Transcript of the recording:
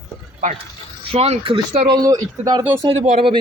Bak şu an Kılıçdaroğlu iktidarda olsaydı bu araba benim.